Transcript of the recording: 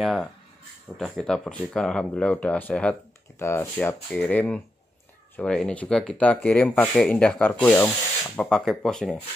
Sudah kita bersihkan, alhamdulillah udah sehat. Kita siap kirim. Sore ini juga kita kirim pakai Indah Kargo ya Om, apa pakai pos ini?